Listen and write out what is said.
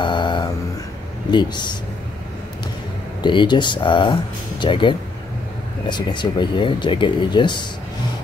leaves. The edges are jagged, as you can see over here, jagged edges.